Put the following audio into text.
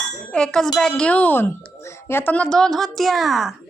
एकच बॅग घेऊन येताना दोन होत्या.